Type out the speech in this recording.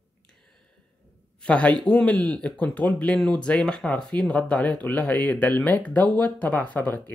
فهيقوم ال control plane node زي ما إحنا عارفين رد عليها تقول لها إيه؟ ده ال MAC دوت تبع fabric.